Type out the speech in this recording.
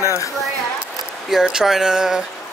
We are trying to.